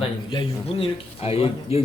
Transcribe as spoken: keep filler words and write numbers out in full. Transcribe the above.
야, 유부는 이렇게 아, 얘, 얘.